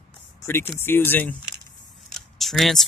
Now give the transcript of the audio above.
Pretty confusing. Transfer.